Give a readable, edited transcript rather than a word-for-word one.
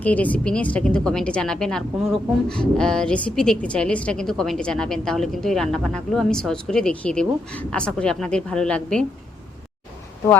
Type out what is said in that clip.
এই রেসিপি নিয়ে সেটা কিন্তু কমেন্টে জানাবেন। আর কোনো রকম রেসিপি দেখতে চাইলে সেটা কিন্তু কমেন্টে জানাবেন, তাহলে কিন্তু এই রান্নাবান্নাগুলো আমি সহজ করে দেখিয়ে দেবো। আশা করি আপনাদের ভালো লাগবে। তো।